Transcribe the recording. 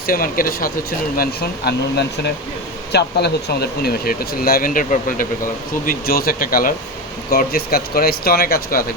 মার্কেটের সাথে হচ্ছে নূর ম্যানশন, আর নূর ম্যানশনের চারতলা হচ্ছে আমাদের পূর্ণিমা শাড়ি। এটা হচ্ছে ল্যাভেন্ডার পার্পল টাইপের কালার, খুবই জোস একটা কালার, গর্জেস কাজ করা, স্টোনের কাজ করা থাকবে।